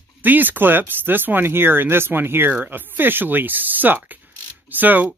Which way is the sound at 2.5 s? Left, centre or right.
Right.